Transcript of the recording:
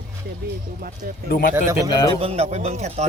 เจบี้ดูมาสเตอร์ ดูมาสเตอร์ แต่ผม เต็มแล้ว ไปเบิ้งดอกไปเบิ้งแค่ตอน